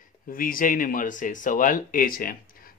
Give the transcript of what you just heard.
વિજયને મળશે? સવાલ એ છે.